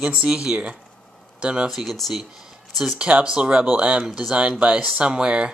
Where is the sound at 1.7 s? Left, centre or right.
Centre.